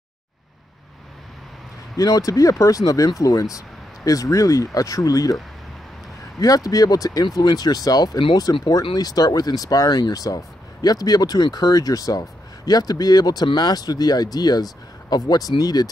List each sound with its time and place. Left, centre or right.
2.0 s speech: left
6.4 s speech: left
8.2 s speech: left
8.9 s speech: left